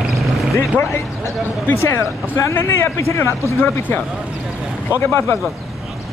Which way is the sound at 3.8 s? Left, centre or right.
Left.